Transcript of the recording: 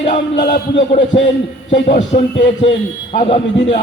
রামলালা পুজো করেছেন, সেই দর্শন পেয়েছেন। আগামী দিনে।